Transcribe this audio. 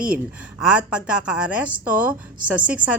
At pagkakaaresto sa 600.